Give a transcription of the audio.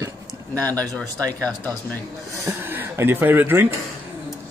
Nando's or a steakhouse does me. And your favourite drink?